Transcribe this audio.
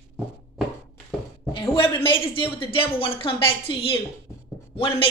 And whoever made this deal with the devil want to come back to you. Want to make